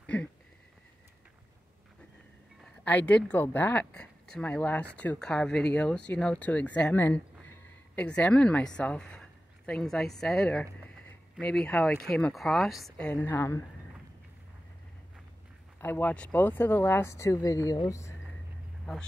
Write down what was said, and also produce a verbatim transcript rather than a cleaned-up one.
I did go back to my last two car videos, you know, to examine, examine myself, things I said or maybe how I came across. And um, I watched both of the last two videos. I'll